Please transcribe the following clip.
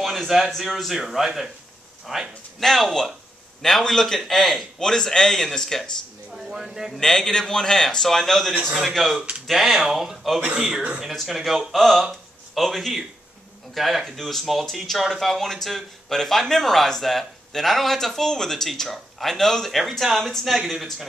Point is at 0, 0, right there. All right. Now what? Now we look at A. What is A in this case? Negative 1/2. So I know that it's going to go down over here, and it's going to go up over here. Okay, I could do a small T-chart if I wanted to, but if I memorize that, then I don't have to fool with a T-chart. I know that every time it's negative, it's going to